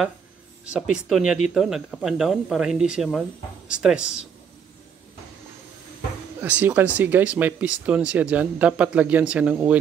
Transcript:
Sa piston niya dito, nag up and down para hindi siya mag-stress. As you can see guys, may piston siya dyan. Dapat lagyan siya ng oil.